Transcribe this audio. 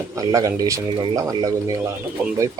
നല്ല കണ്ടീഷനിലുള്ള നല്ല കുഞ്ഞുങ്ങളാണ്. കൊണ്ടുപോയി.